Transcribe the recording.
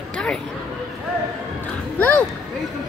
Darn it. Luke!